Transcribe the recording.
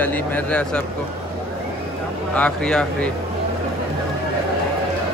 अली मिल रहा है सबको आखिरी आखिरी।